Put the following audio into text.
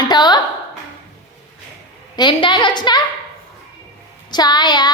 అంటావు? ఏం తాగొచ్చినా? ఛాయా?